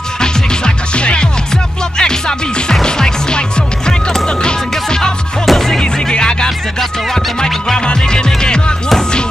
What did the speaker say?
I chicks like a shake. Self-love X, I be sex like swank. So crank up the cups and get some ups on the ziggy ziggy. I got the guts to rock the mic and grab my nigga nigga. 1, 2.